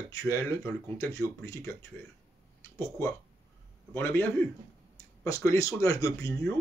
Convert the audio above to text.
Actuel, dans le contexte géopolitique actuel. Pourquoi? On l'a bien vu. Parce que les sondages d'opinion